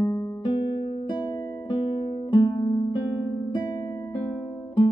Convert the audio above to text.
(no speech)